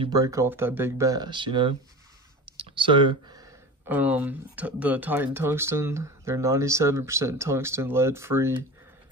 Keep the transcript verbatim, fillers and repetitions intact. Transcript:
You break off that big bass, you know? So, um, the Titan Tungsten, they're ninety-seven percent tungsten, lead free.